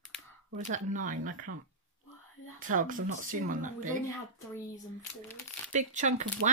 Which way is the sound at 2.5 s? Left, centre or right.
Right.